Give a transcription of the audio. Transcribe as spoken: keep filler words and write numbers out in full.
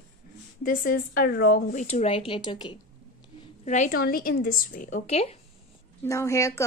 This is a wrong way to write letter K. Write only in this way, okay? Now here comes.